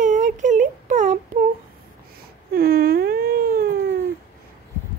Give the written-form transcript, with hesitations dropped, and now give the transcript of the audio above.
É aquele papo.